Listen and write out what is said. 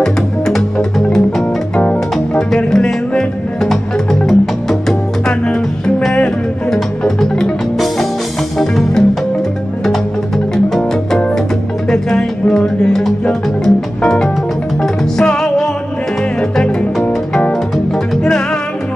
Derklé wet na, ana Chimère Bekay Blondin Diop soo wootee daje dina am.